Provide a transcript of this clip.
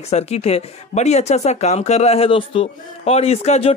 Circuit है, बड़ी अच्छा सा काम कर रहा है दोस्तों। और इसका जो